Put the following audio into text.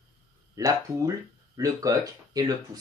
La poule, le coq et le poussin.